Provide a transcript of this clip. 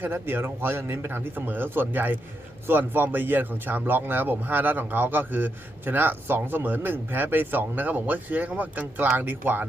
ค่นัดเดียวนะเขายังเน้นไปทางที่เสมอส่วนใหญ่ ส่วนฟอร์มไปเยือนของชามล็อกนะครับผม5นัดของเขาก็คือชนะ 2 เสมอ 1 แพ้ไป 2 นะครับผมว่าใช้คำว่ากลางๆดีกว่า